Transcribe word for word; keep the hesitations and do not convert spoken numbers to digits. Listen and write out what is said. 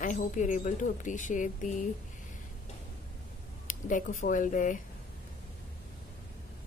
I hope you're able to appreciate the decofoil there.